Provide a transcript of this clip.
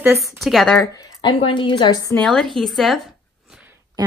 This together, I'm going to use our snail adhesive.